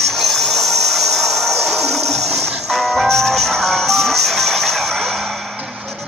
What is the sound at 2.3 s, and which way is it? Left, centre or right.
Music, centre.